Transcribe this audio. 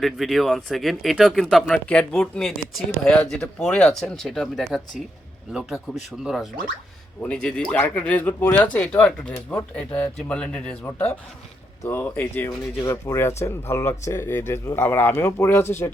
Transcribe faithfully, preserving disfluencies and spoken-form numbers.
Video one second. এটাও কিন্তু আপনার ক্যাটবোর্ড নিয়ে দিচ্ছি। ভাইয়া যেটা পরে আছেন সেটা আমি দেখাচ্ছি, লোকটা খুবই সুন্দর আসবে। উনি যদি আরেকটা ড্রেস বোর্ড পরে আছে, এটাও একটা ড্রেস বোর্ড, এটা টিম্বারল্যান্ডের ড্রেস বোর্ডটা। তো এই যে উনি যেভাবে পরে আছেন ভালো লাগছে এই ড্রেস বোর্ড। আবার আমিও পরে আছি সেটা।